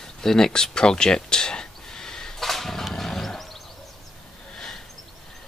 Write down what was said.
The next project.